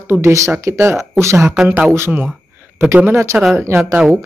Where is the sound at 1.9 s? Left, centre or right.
Right.